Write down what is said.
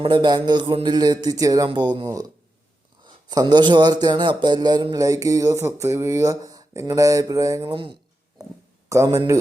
നമ്മുടെ ബാങ്ക് അക്കൗണ്ടിൽ എത്തിച്ചേരാൻ പോകുന്നത്. സന്തോഷ വാർത്തയാണ്. അപ്പോൾ എല്ലാവരും ലൈക്ക് ചെയ്യുക, സബ്സ്ക്രൈബ് ചെയ്യുക, നിങ്ങളുടെ അഭിപ്രായങ്ങളും കമൻറ്റ്.